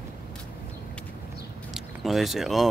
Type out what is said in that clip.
Well, they say, oh,